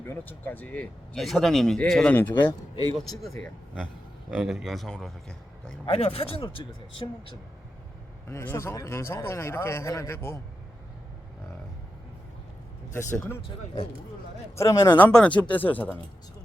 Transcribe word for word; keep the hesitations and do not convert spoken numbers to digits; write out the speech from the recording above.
면허증까지. 이 사장님이 예. 사장님 제가요? 예, 이거 찍으세요. 예, 영상으로 이렇게 딱 이렇게. 아니요, 사진으로 찍으세요. 신분증. 아니, 영상으로 영상으로 그냥 이렇게 하면 아, 예. 되고. 어, 됐어요. 그러면 제가 이거 월요일 날에 그러면은 남반은 지금 떼세요, 사장님. 지금.